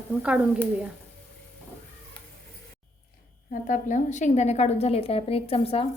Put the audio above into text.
आपण काढून घेऊया. आता आपलं शेंगदाणे काढून झाले आहे. आपण एक चमचा.